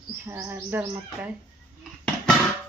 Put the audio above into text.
हा, धर्मात काय.